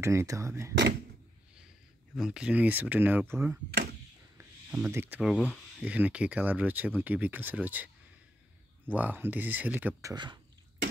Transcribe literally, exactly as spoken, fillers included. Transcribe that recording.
নিতে হবে এবং ক্লিনিং স্পিডে নেওয়ার পর আমরা দেখতে পারবো এখানে কী কালার রয়েছে এবং কী ভেহিকেলস রয়েছে। Wow, this is helicopter.